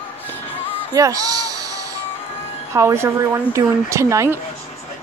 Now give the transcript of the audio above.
Yes. How is everyone doing tonight?